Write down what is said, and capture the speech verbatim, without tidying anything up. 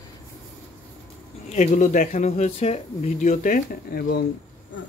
এগুলো দেখানো হয়েছে ভিডিওতে এবং।